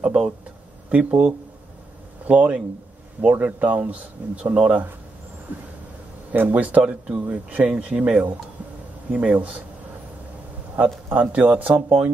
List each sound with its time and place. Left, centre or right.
0.0 s a sound: centre
0.8 s speech: right
5.5 s a sound: right
6.3 s speech: right
9.2 s speech: right
10.8 s speech: right